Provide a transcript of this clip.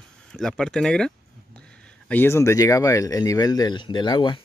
La parte negra, ahí es donde llegaba el nivel del agua.